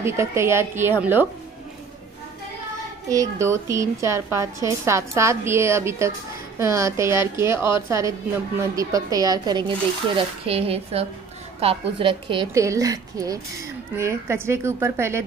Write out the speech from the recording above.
अभी तक तैयार किए हम लोग। 1 2 3 4 5 6 7, 7 दिए अभी तक तैयार किए और सारे दीपक तैयार करेंगे। देखिए रखे हैं सब, कापूस रखे, तेल रखे। ये कचरे के ऊपर पहले।